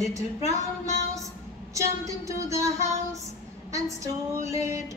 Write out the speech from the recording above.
Little brown mouse jumped into the house and stole it.